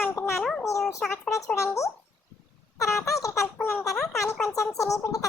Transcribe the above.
అంటున్నాను, మీరు షార్ట్స్ కూడా చూడండి. తర్వాత ఇక్కడ కలుపుకున్నాను కదా, కానీ కొంచెం శనగపిండి.